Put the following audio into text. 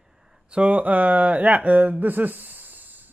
So yeah, this is.